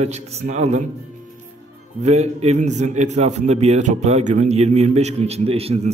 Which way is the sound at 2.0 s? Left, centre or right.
Right.